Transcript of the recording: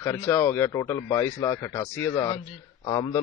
खर्चा हो गया टोटल 22,88,000। हाँ जी। आमदन।